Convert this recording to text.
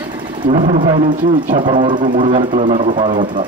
ఇడుపులపాయ నుంచి ఇచ్చాపురం వరకు 3000 కిలోమీటర్ల పాదయాత్ర.